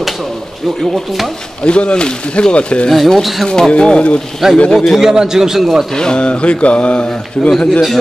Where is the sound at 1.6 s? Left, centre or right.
Left.